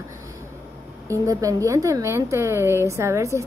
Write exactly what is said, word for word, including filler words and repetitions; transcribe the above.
Independientemente de saber si